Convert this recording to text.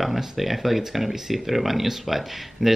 Honestly, I feel like it's gonna be see-through when you sweat. And